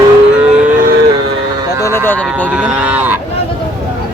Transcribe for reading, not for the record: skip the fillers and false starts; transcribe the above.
কত হলে দেওয়া যাবে কতদিন?